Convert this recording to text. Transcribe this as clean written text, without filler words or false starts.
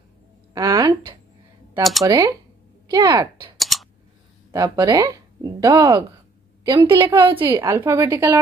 ଆଣ୍ଟ, ତାପରେ କ୍ୟାଟ୍, ତାପରେ ଡଗ୍। କେମିତି ଲେଖା ହେଉଛି? ଆଲଫାବେଟିକାଲ।